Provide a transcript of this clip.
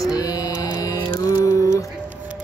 Sneeuw.